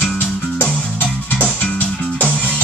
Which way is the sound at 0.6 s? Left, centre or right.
Left.